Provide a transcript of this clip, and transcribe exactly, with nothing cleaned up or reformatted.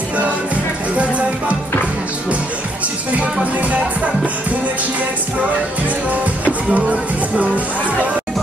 She spin up on the nightstand, me make she explode, slow, slow, slow.